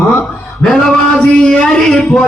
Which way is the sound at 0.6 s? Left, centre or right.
Centre.